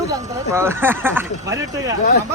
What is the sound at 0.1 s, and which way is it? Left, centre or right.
Speech, centre.